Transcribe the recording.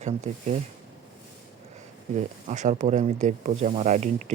এখান থেকে যে আসার পরে আমি দেখব যে আমার আইডেন্টিটি।